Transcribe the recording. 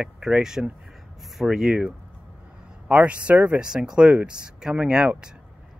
Decoration for you. Our service includes coming out.